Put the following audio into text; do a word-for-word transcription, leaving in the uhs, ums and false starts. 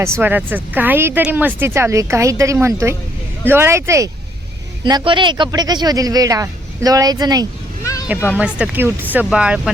स्वराचं काहीतरी मस्ती चालू आहे, काहीतरी म्हणतोय. लोळायचंय? नको रे, कपडे कसे होतील वेडा, लोळायचं नाही. हे पहा, मस्त क्यूटस बाळ पण.